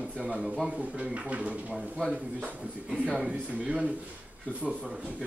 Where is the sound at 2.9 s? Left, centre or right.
Right.